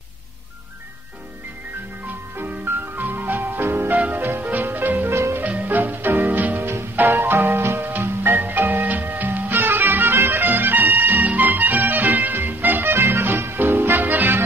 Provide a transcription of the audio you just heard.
(no speech)